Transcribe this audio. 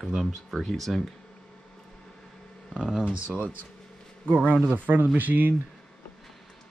Of them for heatsink. So let's go around to the front of the machine.